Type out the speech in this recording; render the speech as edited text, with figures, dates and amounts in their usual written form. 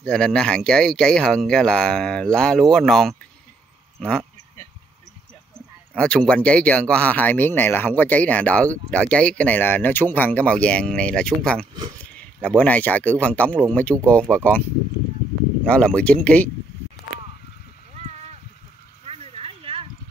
Cho nên nó hạn chế cháy hơn cái là lá lúa non. Đó. Nó xung quanh cháy trơn, có hai miếng này là không có cháy nè, đỡ cháy. Cái này là nó xuống phân, cái màu vàng này là xuống phân. Là bữa nay xạ cử phân tống luôn mấy chú cô bà con. Nó là 19 kg.